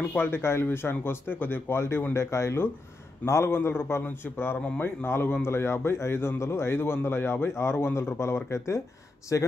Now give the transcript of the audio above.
Quality కాయల విషయానికి వస్తే కొద్దిగా క్వాలిటీ ఉండే కాయలు 400 రూపాయల నుంచి ప్రారంభమై 450, 500, 550, 600 రూపాయల వరకు అయితే సెకండ్.